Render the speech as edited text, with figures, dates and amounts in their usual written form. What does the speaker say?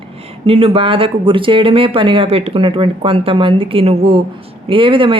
నిన్ను బాధకు గురి చేయడమే పనిగా పెట్టుకున్నటువంటి కొంతమందికి నువ్వు ఏ విధమైన